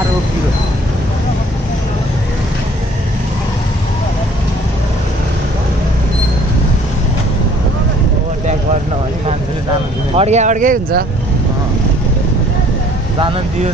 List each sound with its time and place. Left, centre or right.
10.1 s speech: right